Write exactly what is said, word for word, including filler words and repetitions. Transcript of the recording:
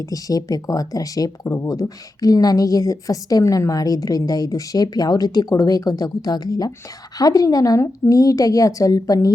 ರೀತಿ ಶೇಪ್ ಬೇಕೋ ಆ ಥರ ಶೇಪ್ ಕೊಡ್ಬೋದು. ಇಲ್ಲಿ ನನಗೆ ಫಸ್ಟ್ ಟೈಮ್ ನಾನು ಮಾಡಿದ್ರಿಂದ ಇದು ಶೇಪ್ ಯಾವ ರೀತಿ ಕೊಡಬೇಕು ಅಂತ ಗೊತ್ತಾಗಲಿಲ್ಲ. ಆದ್ದರಿಂದ ನಾನು ನೀಟಾಗಿ ಅದು ಸ್ವಲ್ಪ ನೀರು.